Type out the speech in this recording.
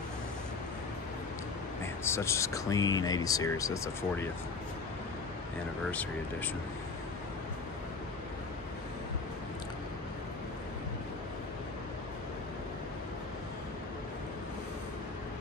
Man, such a clean 80 series. That's a 40th anniversary edition.